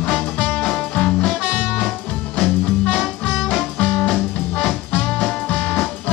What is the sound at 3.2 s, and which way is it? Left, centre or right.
Music, left.